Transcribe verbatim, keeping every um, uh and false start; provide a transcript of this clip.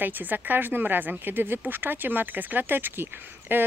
Za każdym razem, kiedy wypuszczacie matkę z klateczki,